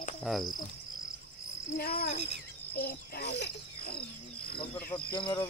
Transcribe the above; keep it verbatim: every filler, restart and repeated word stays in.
આ રીતે. પકડતો કેમેરો.